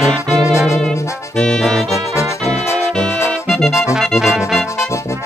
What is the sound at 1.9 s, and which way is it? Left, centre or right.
Music, left.